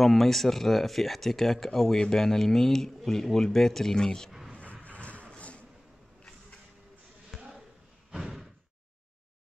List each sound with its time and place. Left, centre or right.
0.0 s speech: centre
4.8 s a sound: left
7.3 s basketball bounce: centre
8.1 s slam: right